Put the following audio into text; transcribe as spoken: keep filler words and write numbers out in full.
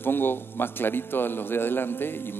Pongo más clarito a los de adelante y